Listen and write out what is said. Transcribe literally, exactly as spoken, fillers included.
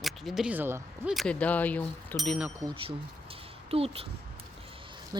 От відрізала, викидаю туди на кучу. Тут.